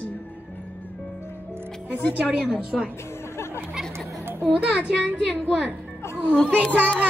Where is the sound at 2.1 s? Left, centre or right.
Centre.